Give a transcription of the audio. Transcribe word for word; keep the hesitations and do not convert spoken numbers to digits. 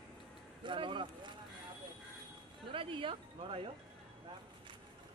Nora ji. Nora ji, yo. Nora yo.